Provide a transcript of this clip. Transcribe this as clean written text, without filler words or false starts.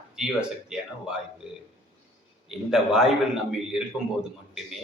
ஜீவசக்தியான வாயு. இந்த வாயுவில் நம்மில் இருக்கும்போது மட்டுமே.